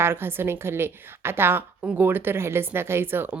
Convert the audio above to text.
चार घासं नाही खाल्ले. आता गोड तर राहिलंच ना खायचं.